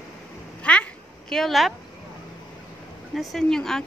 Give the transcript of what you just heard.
Ha? Kill up? Nasaan yung